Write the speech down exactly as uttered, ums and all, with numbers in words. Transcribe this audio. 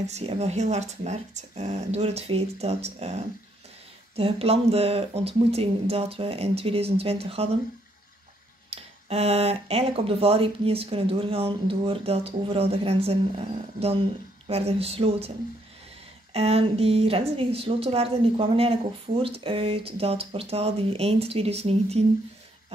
Ik heb dat heel hard gemerkt uh, door het feit dat uh, de geplande ontmoeting dat we in tweeduizend twintig hadden, uh, eigenlijk op de valreep niet is kunnen doorgaan doordat overal de grenzen uh, dan werden gesloten. En die grenzen die gesloten werden, die kwamen eigenlijk ook voort uit dat portaal die eind tweeduizend negentien.